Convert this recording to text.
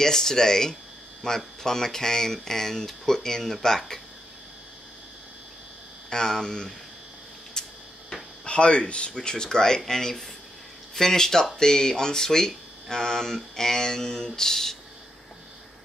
Yesterday, my plumber came and put in the back hose, which was great, and he finished up the ensuite, and